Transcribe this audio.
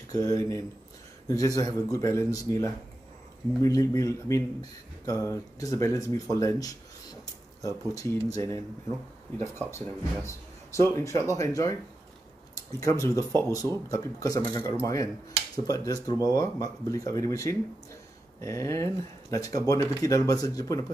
Chicken and just to have a good balance ni lah. Meal, I mean, just a balanced meal for lunch, proteins and then enough carbs and everything else. So inshallah enjoy. It comes with a fork also, tapi because saya makan kat rumah kan, sempat just turun bawah beli kat vending machine. And nak cakap bon appetit dalam bahasa Jepun apa?